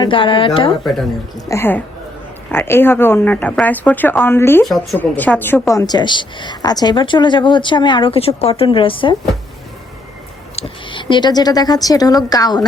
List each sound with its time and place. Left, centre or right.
0.0 s speech: centre
1.5 s speech: centre
10.5 s speech: centre